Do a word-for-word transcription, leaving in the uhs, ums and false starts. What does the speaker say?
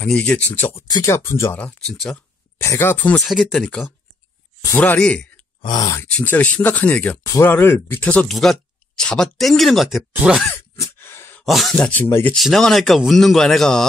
아니 이게 진짜 어떻게 아픈 줄 알아? 진짜? 배가 아프면 살겠다니까? 불알이, 아 진짜 심각한 얘기야. 불알을 밑에서 누가 잡아 당기는 것 같아. 불알. 아, 나 정말 이게 지나가니까 웃는 거야 내가.